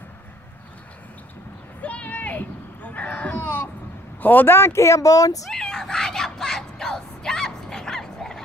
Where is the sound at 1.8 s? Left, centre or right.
Left.